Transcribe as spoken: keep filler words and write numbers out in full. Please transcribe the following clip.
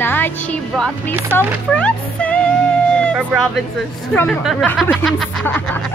She brought me some presents From Robinsons. From Robinsons.